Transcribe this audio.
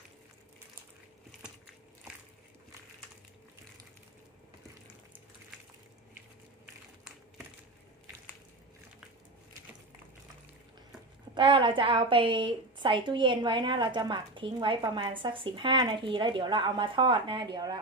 ก็เราจะเอาไปใส่ตู้เย็นไว้นะ เราจะหมักทิ้งไว้ประมาณสัก 15 นาทีแล้วเดี๋ยวเราเอามาทอดนะ เดี๋ยวเรา